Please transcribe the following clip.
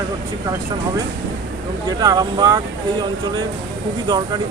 করছি কালেকশন হবে এবং যেটা আরামবাগ এই অঞ্চলে খুবই দরকারি।